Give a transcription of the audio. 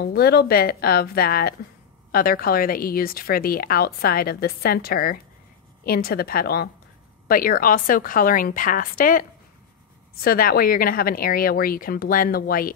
A little bit of that other color that you used for the outside of the center into the petal, but you're also coloring past it, so that way you're going to have an area where you can blend the white.